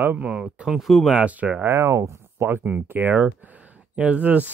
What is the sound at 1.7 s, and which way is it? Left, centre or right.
Speech, right.